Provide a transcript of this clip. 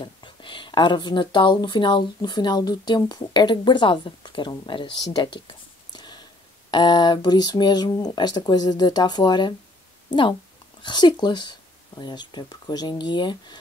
A árvore de Natal, no final do tempo, era guardada, porque era sintética. Por isso mesmo, esta coisa de estar fora, não, recicla-se. Aliás, até porque hoje em dia